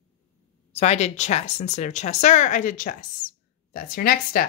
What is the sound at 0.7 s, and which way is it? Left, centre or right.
Speech, left.